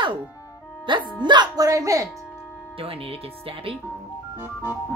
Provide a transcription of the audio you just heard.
No! That's not what I meant! Do I need to get stabby?